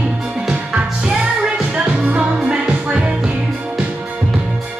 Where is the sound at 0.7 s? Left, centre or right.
Centre.